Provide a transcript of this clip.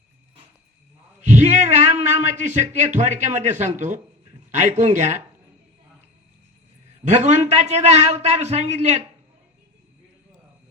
ही राम नामाची शक्ती आहे, थोडक्यामध्ये सांगतो, ऐकून घ्या. भगवंताचे 10 अवतार सांगितले.